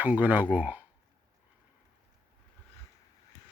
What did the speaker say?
창근하고.